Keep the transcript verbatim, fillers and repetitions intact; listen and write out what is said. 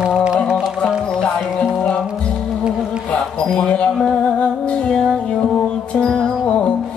เป็นกำลังใจนะครับ กราบขอบคุณ เปรียบ ครับ มา ยางยุงเจ้า